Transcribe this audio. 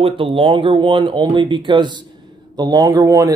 With the longer one only because the longer one, it